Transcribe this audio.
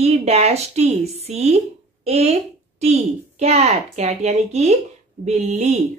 C-T C-A-T cat, cat यानी कि बिल्ली।